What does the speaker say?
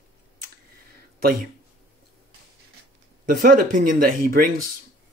طيب. The third opinion that he brings